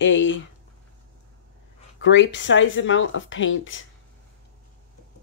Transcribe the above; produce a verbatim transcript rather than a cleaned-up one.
a grape size amount of paint.